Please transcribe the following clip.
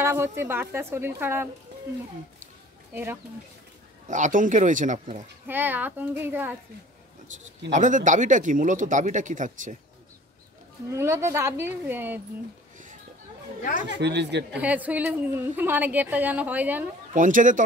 খারাপ হচ্ছে, বাচ্চার শরীর খারাপ, এরকম। আতঙ্কে রয়েছেন আপনারা? হ্যাঁ, আতঙ্কেই তো আছি। আপনাদের দাবিটা কি, মূলত দাবিটা কি থাকছে? মূলত দাবি হ্যাঁ, সুইলিশ মানে গেটটা যেন হয় যেন। পঞ্চায়েতের।